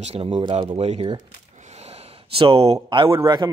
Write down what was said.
Just going to move it out of the way here. So I would recommend.